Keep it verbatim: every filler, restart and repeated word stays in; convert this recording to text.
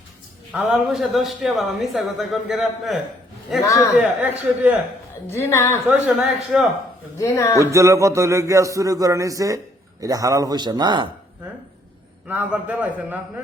হালাল পয়সা দশ টাকা বাবা, মিশা কথা কোন করে আপনি? একশো টাকা, একশো টাকা। জি না। ছয়শো না একশো? জি না। উজ্জ্বলের কত হইলে গিয়া চুরি করে নিছে, এটা হালাল পয়সা না? হ্যাঁ না, আবার দেলাইছেন না আপনি?